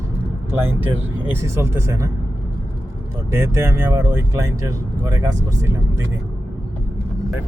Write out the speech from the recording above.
ক্লায়েন্টের এসি চলতেছে না, তো ডেতে আমি আবার ওই ক্লায়েন্টের ঘরে কাজ করছিলাম দিনে।